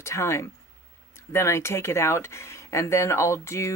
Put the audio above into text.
Time. Then I take it out, and then I'll do